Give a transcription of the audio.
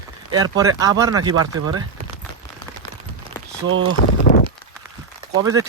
এরপরে আবার নাকি বাড়তে পারে। সো কবে যে।